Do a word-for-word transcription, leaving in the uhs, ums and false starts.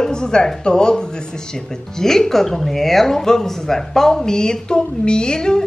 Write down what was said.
Vamos usar todos esses tipos de cogumelo. Vamos usar palmito, milho.